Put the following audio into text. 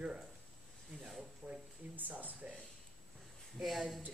Europe, you know, like in Saas-Fee. And